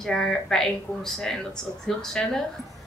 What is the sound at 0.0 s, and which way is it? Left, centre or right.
A woman's voice, centre.